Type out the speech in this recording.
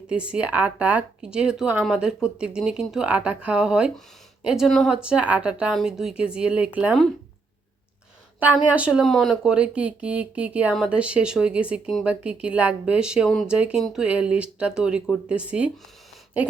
লিখতেছি আটা, যেহেতু আমাদের প্রত্যেক দিনই কিন্তু আটা খাওয়া হয়, এজন্য হচ্ছে আটাটা আমি 2 কেজি লিখলাম। তা আমি আসলে মনে করে কি কি কি কি আমাদের শেষ হয়ে গেছে কিংবা কি কি লাগবে সে অনুযায়ী কিন্তু এই লিস্টটা তৈরি করতেছি।